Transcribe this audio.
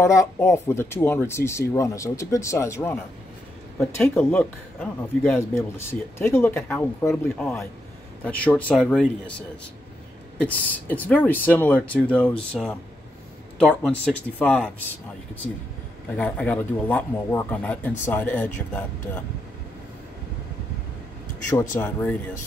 Start out off with a 200cc runner, so it's a good size runner. But take a look, I don't know if you guys will be able to see it. Take a look at how incredibly high that short side radius is. It's very similar to those Dart 165s. You can see I got to do a lot more work on that inside edge of that short side radius.